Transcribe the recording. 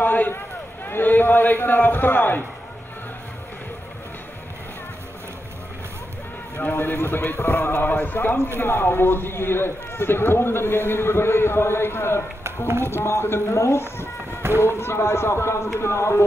Eva Lechner auf 3. Ja, und Elisabeth Brandau weiß ganz genau, wo sie ihre Sekunden gegenüber Eva Lechner gut machen muss. Und sie weiß auch ganz genau, wo